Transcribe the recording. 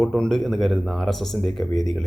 വോട്ടുണ്ട് എന്ന് കരുതുന്ന RSSന്റെയൊക്കെ വേദികളിൽ.